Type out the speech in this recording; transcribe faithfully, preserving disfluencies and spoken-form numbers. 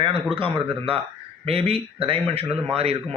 ரயானை கொடுக்காம இருந்திருந்தா மேபி இந்த டைமென்ஷன் வந்து மாறி இருக்கும்.